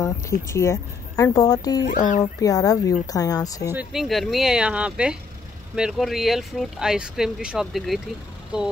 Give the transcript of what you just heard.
खींची है एंड बहुत ही प्यारा व्यू था यहाँ से। तो इतनी गर्मी है यहाँ पे, मेरे को real fruit ice cream की शॉप दिख गई थी, तो।